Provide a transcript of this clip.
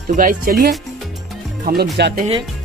तो गाइस चलिए हम लोग जाते हैं।